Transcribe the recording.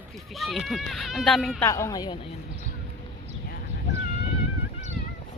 Fishing. Ang daming tao ngayon. Ayan. Yan.